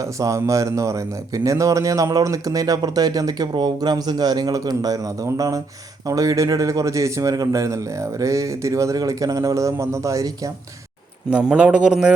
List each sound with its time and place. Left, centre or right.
0.0 s a man's voice: right
11.3 s a man's voice: centre